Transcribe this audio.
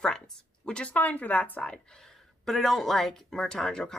Friends, which is fine for that side. But I don't like Marthanne